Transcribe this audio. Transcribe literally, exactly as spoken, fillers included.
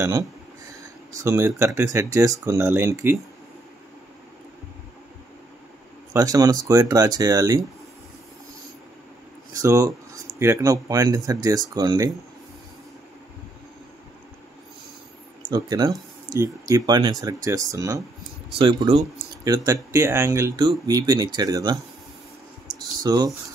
So మీరు కరెక్ట్గా set చేసుకున్న లైన్కి ఫస్ట్ మనం స్క్వేర్ డ్రా చేయాలి. సో ఇక్కడ ఎక్కడ ఒక పాయింట్ ఇన్సర్ట్ చేసుకోండి, ఓకేనా. ఈ ఈ పాయింట్ నేను సెలెక్ట్ చేస్తున్నా. సో ఇప్పుడు ఇక్కడ thirty angle to వీపీని ఇచ్చాడు కదా. సో.